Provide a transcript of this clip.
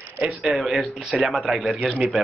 Se llama Trailer y es mi perro.